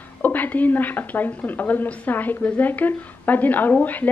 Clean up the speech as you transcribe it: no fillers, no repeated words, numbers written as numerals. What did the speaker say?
وبعدين راح اطلع، يمكن أظل نص ساعة هيك بذاكر، وبعدين أروح.